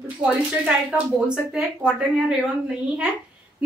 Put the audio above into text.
Polyester type का बोल सकते हैं, कॉटन या रेयॉन नहीं है।